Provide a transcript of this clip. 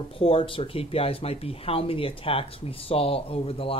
Reports or KPIs might be how many attacks we saw over the